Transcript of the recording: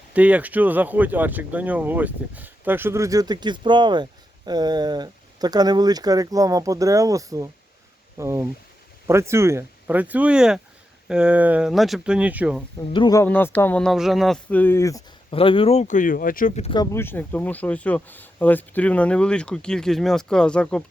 Ти якщо заходь, Арчик, до нього в гості. Так що, друзі, такі справи. Така невеличка реклама по древосу. Працює. Працює, начебто нічого. Друга в нас там, вона вже у нас із гравіровкою. А що підкаблучник? Тому що ось Олесь Петрівна невеличку кількість м'язка.